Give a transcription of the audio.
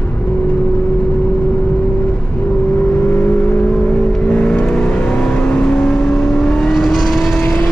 (no speech)